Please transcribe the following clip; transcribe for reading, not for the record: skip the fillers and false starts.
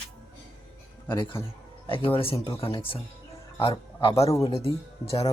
আর এখানে একেবারে simple connection. আর আবারও বলে দিই, যারা